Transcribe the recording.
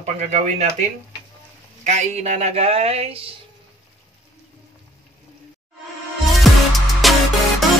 Pang gagawin natin? Kainan na, guys!